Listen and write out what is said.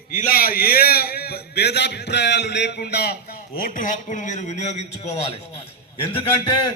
ఇలా ఏ భేదాభిప్రాయాలు లేకుండా ఓటు హక్కును మీరు వినియోగించుకోవాలి. ఎందుకంటే.